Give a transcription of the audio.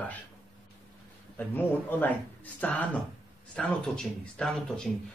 Madmun, onaj stalno to čini, stalno to čini.